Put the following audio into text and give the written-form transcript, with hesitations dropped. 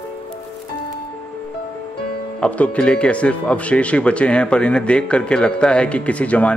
अब तो किले के सिर्फ अवशेष ही बचे हैं, पर इन्हें देख करके लगता है कि किसी ज़माने।